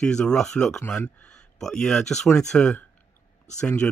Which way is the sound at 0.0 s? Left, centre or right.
Centre.